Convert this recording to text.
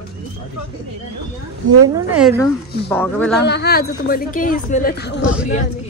हेर्नु न, हेर्नु भएको बेला। आज त मैले केही स्मेलै थाहा पाउँदिनँ।